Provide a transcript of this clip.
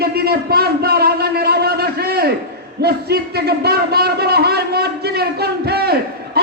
দিনে 5 বার আজানের আওয়াজ আসে, মসজিদ থেকে বারবার বলা হয় মুয়াজ্জিনের কণ্ঠে।